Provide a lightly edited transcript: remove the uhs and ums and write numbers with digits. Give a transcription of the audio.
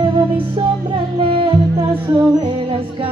Mi sombra alerta sobre la escalera.